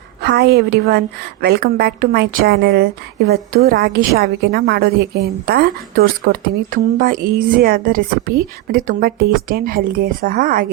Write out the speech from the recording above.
Hi everyone, welcome back to my channel. ಇವತ್ತು ರಾಗಿ ಶಾವಿಗೆನ ಮಾಡೋದು ಹೇಗೆ ಅಂತ ತೋರಿಸ್ಕೊಡ್ತೀನಿ. ತುಂಬ ಈಸಿಯಾದ ರೆಸಿಪಿ ಮತ್ತು ತುಂಬ tasty and healthy ಸಹ ಆಗಿದೆ.